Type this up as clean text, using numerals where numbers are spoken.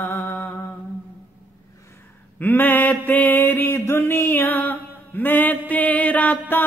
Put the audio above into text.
मैं तेरी दुनिया, मैं तेरा।